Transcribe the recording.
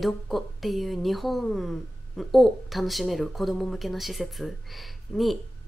戸っ子っていう日本を楽しめる子供向けの施設に。